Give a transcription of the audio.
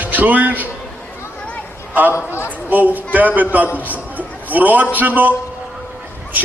Чуєш? А то в тебе так вроджено.